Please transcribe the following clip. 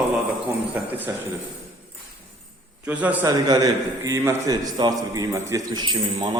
Da kombi xətti çəkilib. Gözəl səliqəli evdir. Qiyməti, starter qiyməti 72 min manat.